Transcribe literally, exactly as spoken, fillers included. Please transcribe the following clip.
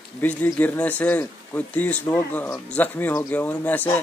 बिजली गिरने से कोई तीस लोग जख्मी हो गए, उनमें से।